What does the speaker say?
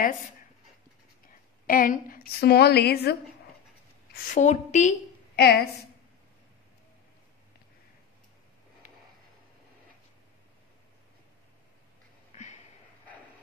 S and small is 40S.